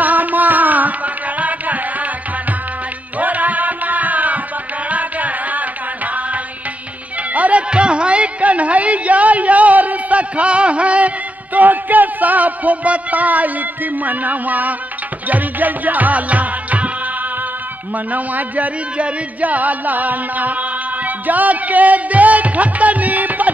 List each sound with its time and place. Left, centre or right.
0.0 s music: right
3.2 s music: right
7.3 s music: right
17.9 s music: right